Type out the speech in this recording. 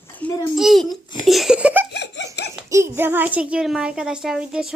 İlk defa çekiyorum arkadaşlar video.